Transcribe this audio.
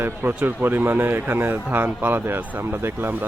প্রচুর পরিমাণে এখানে ধান পালা দেওয়া আছে। আমরা দেখলাম।